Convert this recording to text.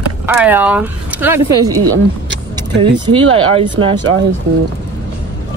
All right, y'all. I'm about to finish eating. Cause he like already smashed all his food.